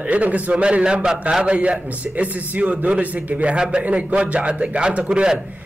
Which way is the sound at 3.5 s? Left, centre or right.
Centre.